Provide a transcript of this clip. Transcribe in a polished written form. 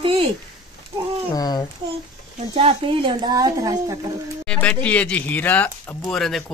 ہاں۔ ہن چاہ پی لیو، رات ناشتہ کرو۔ ایہہ بیٹھی ہے جی ہیرا ابو ہوراں دے۔